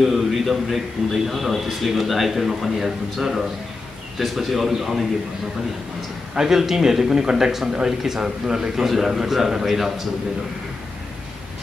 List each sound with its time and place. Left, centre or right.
0.0 s a man's voice: centre
6.3 s speech: centre
8.8 s speech: centre